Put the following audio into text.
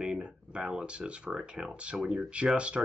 Balances for accounts. So when you're just starting